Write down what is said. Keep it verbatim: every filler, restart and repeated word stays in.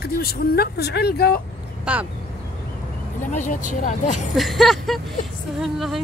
نقضيو شغلنا نرجعوا نلقاو طاب. الا ما جات شي رعده.